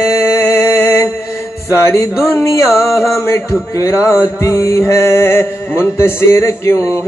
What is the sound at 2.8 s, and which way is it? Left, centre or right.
Music, left.